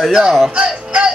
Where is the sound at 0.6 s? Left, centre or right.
Right.